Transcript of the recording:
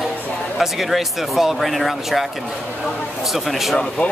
That was a good race to follow Brandon around the track and still finish strong.